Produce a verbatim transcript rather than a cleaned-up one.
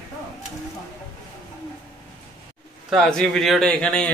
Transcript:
তো আজকে ভিডিওটা এখানেই।